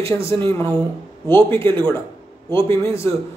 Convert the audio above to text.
ఇంజెక్షన్స్ని మనం ఓపీకి వెళ్ళి కూడా, ఓపీ మీన్స్